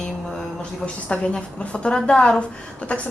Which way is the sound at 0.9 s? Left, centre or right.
Left.